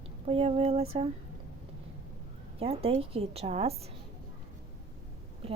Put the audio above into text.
Появилася. Я деякий час біля